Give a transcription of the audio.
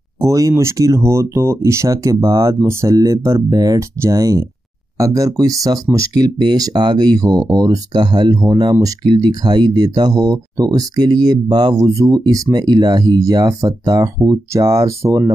कोई मुश्किल हो तो इशा के बाद मुसल्ले पर बैठ जाएं। अगर कोई सख्त मुश्किल पेश आ गई हो और उसका हल होना मुश्किल दिखाई देता हो तो उसके लिए बावुज़ू इस्म इलाही या फ़त्ताहू 400।